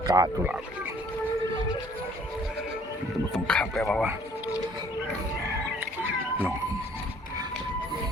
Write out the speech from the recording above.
กาตุลา ต้องข้ามไปว่า เนาะ